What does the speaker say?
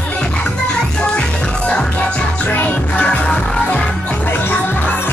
So get your drink on.